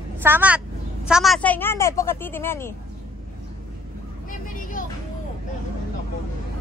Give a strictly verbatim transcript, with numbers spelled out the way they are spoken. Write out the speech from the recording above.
สามารถสามารถใช้งานได้ปกติติแม่นี่ แม่ไม่ได้โยกงู